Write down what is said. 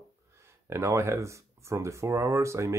And now I have, from the 4 hours, I